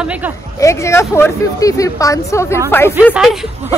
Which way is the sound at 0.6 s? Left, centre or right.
Centre.